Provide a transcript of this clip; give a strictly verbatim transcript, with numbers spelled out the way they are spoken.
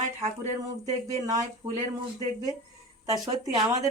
ঠাকুরের মুখ দেখবে, নয় ফুলের মুখ দেখবে। তা সত্যি আমাদের।